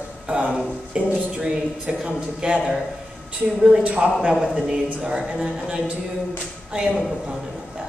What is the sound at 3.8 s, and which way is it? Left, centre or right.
Speech, right.